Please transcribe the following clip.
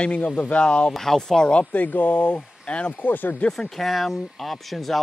Timing of the valve, how far up they go. And of course, there are different cam options out.